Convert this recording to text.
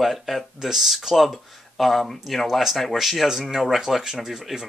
At this club, last night, where she has no recollection of even.